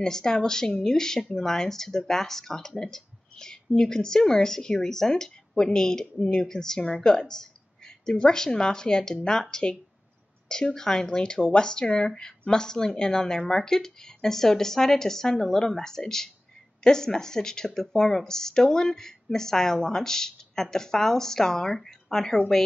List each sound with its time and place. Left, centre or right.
0.0 s a woman's voice: centre